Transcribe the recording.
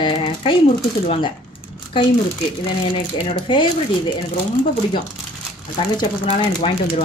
கை முறுக்கு சொல்லுவாங்க, கை முறுக்கு. இது எனக்கு என்னோடய ஃபேவரட். இது எனக்கு ரொம்ப பிடிக்கும். தங்கச்சி எப்போ போனாலும் எனக்கு வாங்கிட்டு வந்துடுவாங்க.